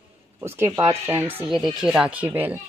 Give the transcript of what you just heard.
उसके बाद फ्रेंड्स ये देखिए राखी बेल।